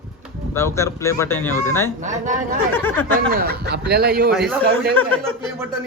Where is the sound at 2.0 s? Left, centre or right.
Right.